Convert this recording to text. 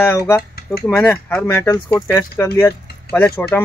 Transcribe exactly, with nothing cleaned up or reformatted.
होगा, क्योंकि मैंने हर मेटल्स को टेस्ट कर लिया। पहले छोटा।